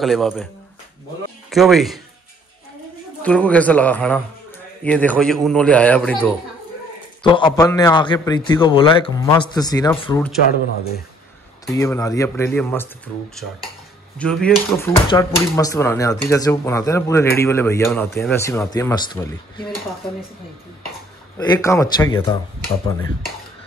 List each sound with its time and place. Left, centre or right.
0.0 s a man's voice: centre
1.5 s a man's voice: centre
3.2 s a man's voice: centre
7.2 s speech: centre
11.6 s speech: centre
21.4 s speech: centre